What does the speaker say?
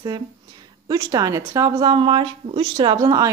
3 tane trabzan var. Bu 3 trabzanı aynı.